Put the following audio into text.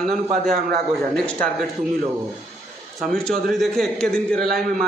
चंदन उपाध्याय, अनुराग ओझा, next target तुम ही लोग हो। समीर चौधरी देखे एक के दिन के रेलाई में।